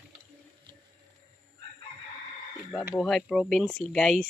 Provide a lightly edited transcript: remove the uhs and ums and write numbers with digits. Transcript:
Diba buhay province, guys.